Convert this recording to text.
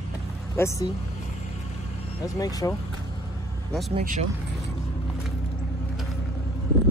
Let's see. Let's make sure. Let's make sure.